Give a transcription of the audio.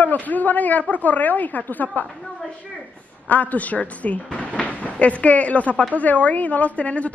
Los tuyos van a llegar por correo, hija. Tus zapatos. No, my shirts. Ah, tus shirts, sí. Es que los zapatos de Ori no los tienen en su